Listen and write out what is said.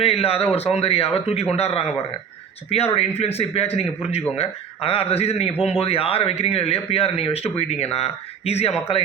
இல்லாத ஒரு சௌந்தர்யாவை தூக்கி கொண்டாடுறாங்க பாருங்கள். ஸோ பிஆரோட இன்ஃப்ளூயன்ஸை இப்போயாச்சும் நீங்கள் புரிஞ்சுக்கோங்க. ஆனால் அடுத்த சீசன் நீங்கள் போகும்போது யாரை வைக்கிறீங்களோ இல்லையோ, பிஆர் நீங்கள் வச்சுட்டு போயிட்டீங்கன்னா ஈஸியாக மக்களை.